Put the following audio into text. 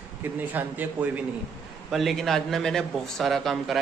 कितनी शांति है, कोई भी नहीं। पर लेकिन आज ना मैंने बहुत सारा काम करा।